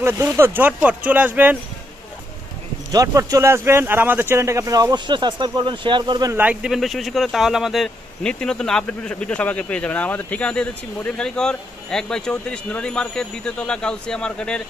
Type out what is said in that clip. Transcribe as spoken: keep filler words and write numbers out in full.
দ্রুত ঝটপট চলে আসবেন, ঝটপট চলে আসবেন। আর আমাদের চ্যানেলটাকে আপনারা অবশ্যই সাবস্ক্রাইব করবেন, শেয়ার করবেন, লাইক দিবেন বেশি বেশি করে, তাহলে আমাদের নিত্য নতুন আপডেট ভিডিও সবাইকে পেয়ে যাবেন। আর আমাদের ঠিকানা দিয়ে দিচ্ছি মরিয়ম শাড়িঘর, এক বাই চৌত্রিশ নুরানি মার্কেট, দ্বিতীয়তলা, গাউসিয়া মার্কেটের।